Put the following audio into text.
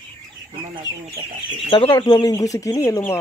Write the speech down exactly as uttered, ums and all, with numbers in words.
Cuman aku ngetes tak. Tapi kalau dua minggu segini ya lumayan.